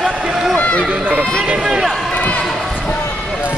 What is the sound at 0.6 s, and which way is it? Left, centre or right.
Run, left.